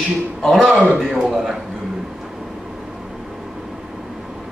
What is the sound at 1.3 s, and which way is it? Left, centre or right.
Speech, centre.